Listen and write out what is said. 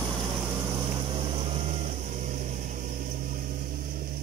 (no speech)